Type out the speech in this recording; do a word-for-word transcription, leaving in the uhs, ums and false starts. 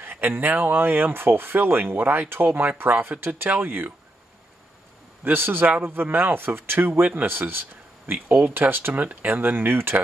And now I am fulfilling what I told my prophet to tell you. This is out of the mouth of two witnesses, the Old Testament and the New Testament.